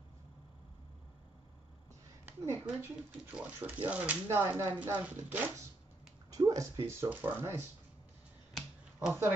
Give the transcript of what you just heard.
Nick Ritchie, Future Watch rookie out of 999 for the Ducks. 2 SPs so far, nice. Authentic.